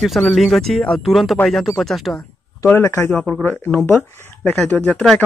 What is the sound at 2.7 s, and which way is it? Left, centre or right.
Speech, left.